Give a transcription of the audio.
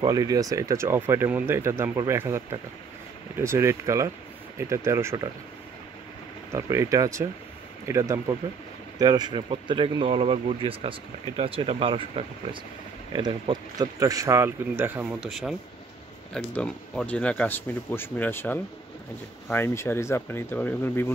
Quality আছে। এটা হচ্ছে অফ হোয়াইটের মধ্যে, এটার দাম পড়বে 1000 টাকা। এটা হচ্ছে রেড কালার, এটা 1300 টাকা। তারপর এটা আছে, এটার দাম পড়বে 1300 টাকা। প্রত্যেকটা কিন্তু all over gorgeous কাজ করা। এটা আছে, এটা 1200 টাকা প্রাইস। এই দেখেন প্রত্যেকটা শাল কিন্তু দেখার মতো শাল, একদম অরিজিনাল কাশ্মীরি পশমিনা শাল। এই যে ফাইমি শাড়িজ আপনি নিতে পারবেন। এগুলো বিভিন্ন।